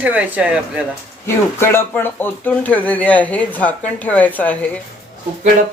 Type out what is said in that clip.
ठेवायची आहे आपल्याला. ही उकड आपण ओतून ठेवलेली आहे, झाकण ठेवायचं आहे. उकड.